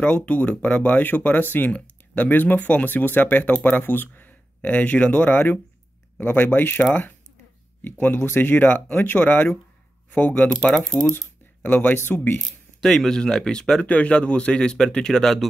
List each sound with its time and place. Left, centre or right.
0.0 s speech: left
7.8 s speech: left
10.8 s speech: centre
11.6 s speech: left
12.4 s speech: centre
13.8 s speech: left; by 15.4 s centre